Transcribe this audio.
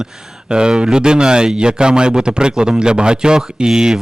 Людина, яка має бути прикладом для багатьох, і